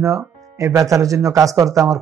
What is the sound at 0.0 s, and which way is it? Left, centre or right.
A man's voice, right.